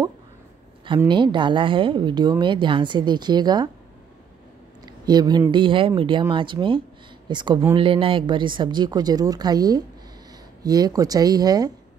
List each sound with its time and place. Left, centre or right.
0.8 s a woman's voice: centre
4.8 s a woman's voice: centre